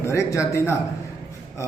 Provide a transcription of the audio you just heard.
દરેક જાતિના.